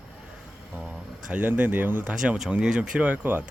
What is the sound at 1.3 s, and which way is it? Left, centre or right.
Speech, right.